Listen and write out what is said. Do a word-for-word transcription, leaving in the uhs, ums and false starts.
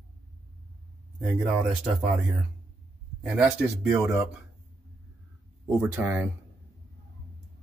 And get all that stuff out of here. And that's just build up over time.